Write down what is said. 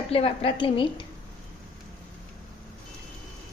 आपले वापरातले मीठ.